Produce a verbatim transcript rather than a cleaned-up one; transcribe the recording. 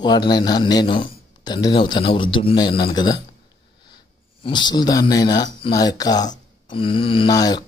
వాడినైనా నేను తండ్రిని అవుతాను, వృద్ధుడినై ఉన్నాను కదా, ముసల్దాన్నైనా నా యొక్క నా యొక్క.